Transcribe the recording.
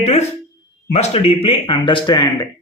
Must deeply understand.